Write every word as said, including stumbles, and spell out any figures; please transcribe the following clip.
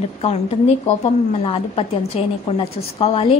ఉంటుంది. కోపం మిమ్మల్ని ఆధిపత్యం చేయనీయకుండా చూసుకోవాలి.